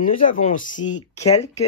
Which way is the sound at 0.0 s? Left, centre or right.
Left.